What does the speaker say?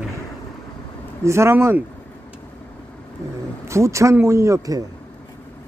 이 사람은 부천문인협회.